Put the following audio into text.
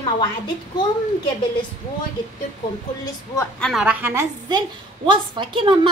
ما وعدتكم قبل أسبوع، قلت لكم كل أسبوع أنا راح انزل وصفة كما ما.